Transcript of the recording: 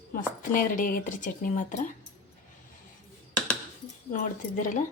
ಮಸ್ತನಾಗ ready ಆಗೈತ್ರಿ ಚಟ್ನಿ ಮಾತ್ರ. ನೋಡ್ತಿದ್ದೀರಲ್ಲ.